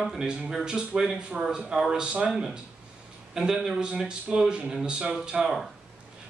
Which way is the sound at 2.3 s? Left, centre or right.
Centre.